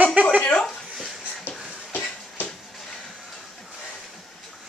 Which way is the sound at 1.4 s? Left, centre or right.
Left.